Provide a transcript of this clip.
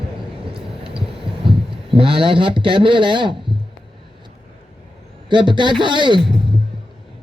มาแล้วครับ แก๊สรั่วแล้ว เกิดประกายไฟ